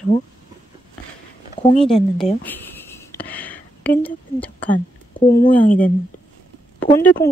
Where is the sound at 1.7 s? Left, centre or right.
Centre.